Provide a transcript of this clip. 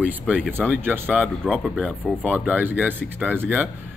We speak. It's only just started to drop about 4 or 5 days ago, 6 days ago.